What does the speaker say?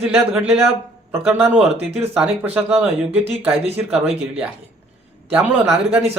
जिल्ह्यात घडलेल्या प्रकरणांवर तेथील स्थानिक प्रशासनानं योग्य ती कायदेशीर कारवाई केलेली आहे. त्यामुळं नागरिकांनी.